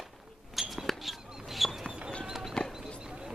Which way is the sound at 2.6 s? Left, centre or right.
Left.